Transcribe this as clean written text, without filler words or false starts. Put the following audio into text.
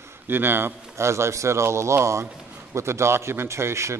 You know, as I've said all along, with the documentation.